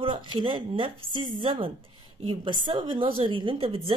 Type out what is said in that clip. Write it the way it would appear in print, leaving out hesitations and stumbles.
خلال نفس الزمن. يبقى السبب النظري اللي انت بتذاكره.